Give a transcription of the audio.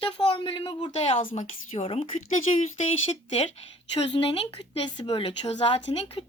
Formülümü burada yazmak istiyorum. Kütlece yüzde eşittir. Çözünenin kütlesi bölü çözeltinin kütlesi.